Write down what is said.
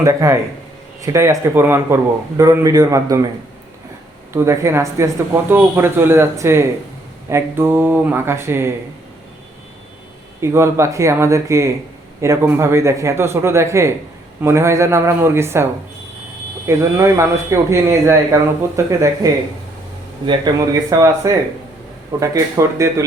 দেখায় সেটাই আজকে প্রমাণ করব ড্রোন ভিডিওর মাধ্যমে। তো দেখেন আস্তে আস্তে কত উপরে চলে যাচ্ছে, একদম আকাশে। ঈগল পাখি আমাদেরকে এরকমভাবেই দেখে, এত ছোট দেখে মনে হয় যেন আমরা মুরগির ছাও। এজন্যই মানুষকে উঠিয়ে নিয়ে যায়, কারণ উপর থেকে দেখে যে একটা মুরগির ছাও আছে, ওটাকে ঠোঁট দিয়ে তুলে।